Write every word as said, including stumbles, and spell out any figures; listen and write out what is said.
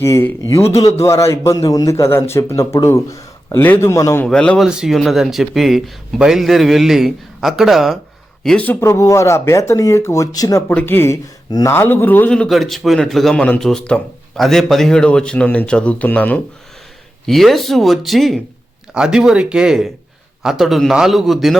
యూదుల ద్వారా ఇబ్బంది ఉంది కదా అని చెప్పినప్పుడు, లేదు మనం వెళ్ళవలసి ఉన్నదని చెప్పి బయలుదేరి వెళ్ళి అక్కడ యేసు ప్రభు వారు ఆ బేతనియకు వచ్చినప్పటికీ నాలుగు రోజులు గడిచిపోయినట్లుగా మనం చూస్తాం. అదే పదిహేడవ వచనం నేను చదువుతున్నాను. యేసు వచ్చి అదివరకే అతడు నాలుగు దిన.